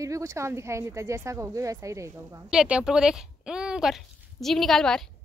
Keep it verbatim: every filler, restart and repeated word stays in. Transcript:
फिर भी कुछ काम दिखाई नहीं देता, जैसा कहोगे वैसा ही रहेगा वो काम। लेते हैं ऊपर को देख, कर जीभ निकाल बाहर।